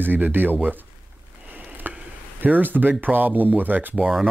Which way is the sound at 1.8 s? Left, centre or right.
Right.